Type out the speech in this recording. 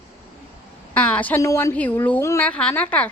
ชนวนผิวลุ้งนะคะ หน้ากาก